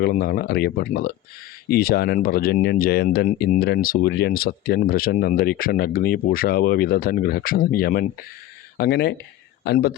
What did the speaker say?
എന്നാണ് അറിയപ്പെടുന്നത്. ഈശാനൻ, പർജന്യൻ, ജയന്തൻ, ഇന്ദ്രൻ, സൂര്യൻ, സത്യൻ, ഭൃശൻ, അന്തരീക്ഷൻ, അഗ്നി, പൂഷാവ്, വിദധൻ, ഗൃഹക്ഷതൻ, യമൻ, അങ്ങനെ 50.